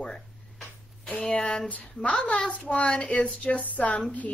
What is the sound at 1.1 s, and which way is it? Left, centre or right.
Speech, left.